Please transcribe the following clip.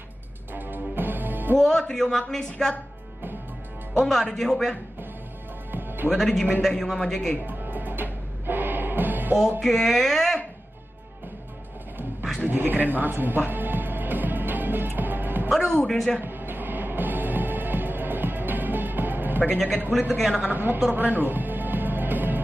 Wow, trio Magnet sikat. Oh nggak ada J-Hope ya. Bukan tadi Jimin, Taehyung sama JK. Oke. Asli JK keren banget sumpah. Aduh, dance ya. Pakai jaket kulit tuh kayak anak-anak motor, keren loh.